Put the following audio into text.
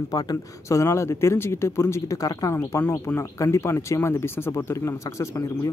Important. So அதனால் அது தெரிஞ்சுக்கிட்டு புரிஞ்சுக்கிட்டு கரெக்டாக நம்ம பண்ணோம் அப்படின்னா கண்டிப்பாக நிச்சயமாக இந்த பிஸ்னஸை பொறுத்த வரைக்கும் நம்ம சக்ஸஸ் பண்ணிட முடியும்.